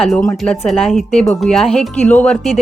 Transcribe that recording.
आलो, म्हटलं चला इथे बघूया. हे किलोवरती.